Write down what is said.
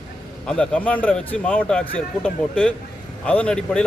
அந்த கமாண்டரை வச்சு மாவட்ட ஆட்சியர் கூட்டம் போட்டு அதன் அடிப்படையில்.